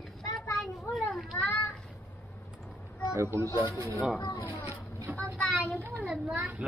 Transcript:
爸爸，你不冷吗？还有风箱啊。爸爸，你不冷吗？